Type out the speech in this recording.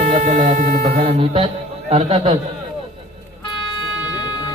आपल्याला या ठिकाणी बघायला मिळतात. अर्थातच.